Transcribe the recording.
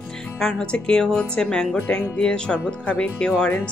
কারণ হচ্ছে কেউ হচ্ছে ম্যাঙ্গো ট্যাঙ্ক দিয়ে শরবত খাবে, কেউ অরেঞ্জ।